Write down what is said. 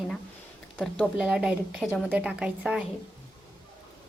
ना, तर तो आपल्याला डायरेक्ट ह्याच्यामध्ये टाकायचा आहे.